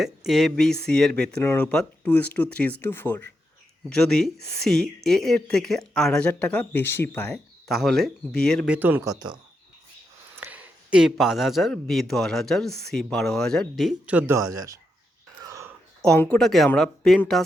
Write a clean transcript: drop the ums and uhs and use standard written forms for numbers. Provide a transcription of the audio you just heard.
এ, B, C এর বেতনের অনুপাত 2:3:4। যদি সি এ এর থেকে 8,000 টাকা বেশি পায়, তাহলে বি এর বেতন কত? এ 5,000, বি 10,000, সি 12,000, ডি 14,000। অঙ্কটাকে আমরা পেন টাচ।